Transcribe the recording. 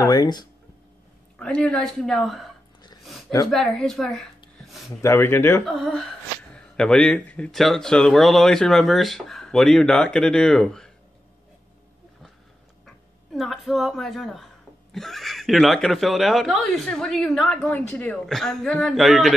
Wings? I need an ice cream now. It's better. It's better. Is that what you can do? And what do you tell? So the world always remembers. What are you not going to do? Not fill out my agenda. You're not going to fill it out? No, you said, what are you not going to do? I'm going to not. Oh, you're going to